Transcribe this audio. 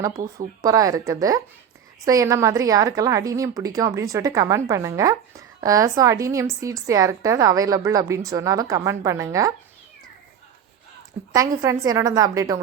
பூ சூப்பராக இருக்குது. ஸோ என்ன மாதிரி யாருக்கெல்லாம் அடீனியம் பிடிக்கும் அப்படின்னு சொல்லிட்டு கமெண்ட் பண்ணுங்கள். So adenium seeds யாருக்கிட்டாவது available அப்படின்னு சொன்னாலும் கமெண்ட் பண்ணுங்கள். Thank you friends. என்னோட இந்த அப்டேட் உங்களுக்கு.